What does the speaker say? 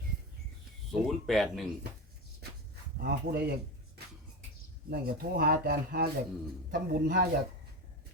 081 เอาผู้ใดอยากนั่นก็โทรหาอาจารย์หาอยาก อืม ทำบุญหาอยาก